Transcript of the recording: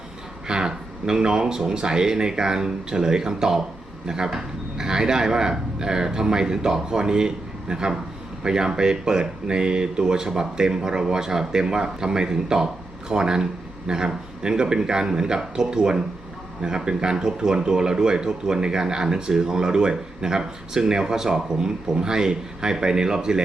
หากน้องๆสงสัยในการเฉลยคำตอบนะครับหาให้ได้ว่าทำไมถึงตอบข้อนี้นะครับ พยายามไปเปิดในตัวฉบับเต็มพรบฉบับเต็มว่าทำไมถึงตอบข้อนั้นนะครับนั่นก็เป็นการเหมือนกับทบทวนนะครับ เป็นการทบทวนตัวเราด้วย ทบทวนในการอ่านหนังสือของเราด้วยนะครับ ซึ่งแนวข้อสอบผมให้ไปในรอบที่แล้ว